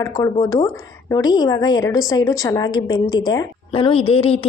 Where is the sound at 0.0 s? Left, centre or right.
Centre.